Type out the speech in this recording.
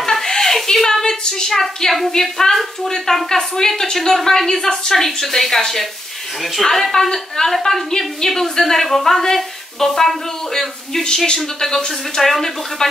I mamy trzy siatki. Ja mówię, pan, który tam kasuje, to cię normalnie zastrzeli przy tej kasie. Ale pan nie był zdenerwowany, bo pan był w dniu dzisiejszym do tego przyzwyczajony, bo chyba